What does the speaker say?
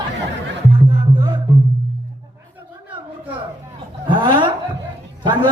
असं म्हण ना मूर्ख. हा, चांगला.